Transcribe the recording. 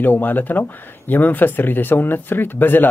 ማለት ነው። የመንፈስ ስሪት፣ የሰውነት ስሪት በዘላለም።